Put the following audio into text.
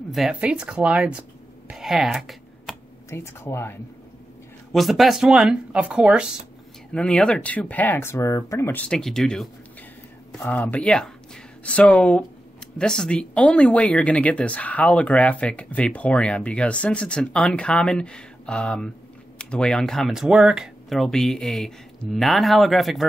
That Fates Collide's pack, Fates Collide, was the best one, of course. And then the other two packs were pretty much stinky doo-doo. But yeah, so this is the only way you're going to get this holographic Vaporeon, because since it's an uncommon, the way uncommons work, there will be a non-holographic version.